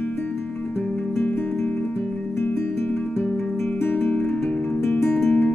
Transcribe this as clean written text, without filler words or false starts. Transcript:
(no speech)